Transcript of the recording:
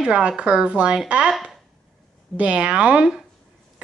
Draw a curved line up, down,